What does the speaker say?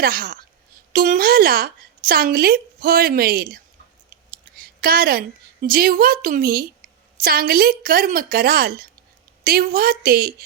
राहा, तुम्हाला चांगले फळ मिळेल. कारण जेव्हा तुम्ही चांगले कर्म कराल तेव्हा ते.